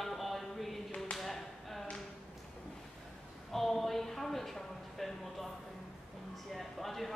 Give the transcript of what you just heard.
I really enjoyed it. I haven't tried to film or darkroom ones yet, but I do have.